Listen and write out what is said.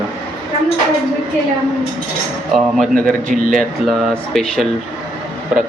अहमदनगर जिल्ह्यातला स्पेशल.